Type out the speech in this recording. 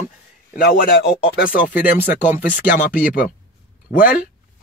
You know what up there so for them say come for scammer people. Well,